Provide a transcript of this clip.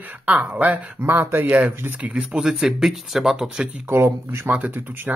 ale máte je vždycky k dispozici, byť třeba to třetí kolo, když máte ty tučňáky.